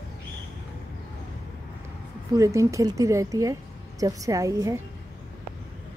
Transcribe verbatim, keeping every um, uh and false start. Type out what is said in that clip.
पूरे दिन खेलती रहती है जब से आई है।